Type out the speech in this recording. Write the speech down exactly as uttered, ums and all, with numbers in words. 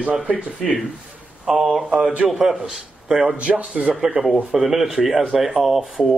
I've picked a few, are uh, dual purpose. They are just as applicable for the military as they are for